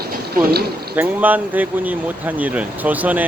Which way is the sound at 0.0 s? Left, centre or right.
Right.